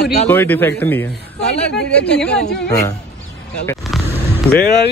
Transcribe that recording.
कोई डिफेक्ट नहीं है। हाँ। Where are